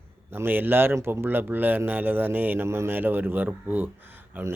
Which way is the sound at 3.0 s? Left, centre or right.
Right.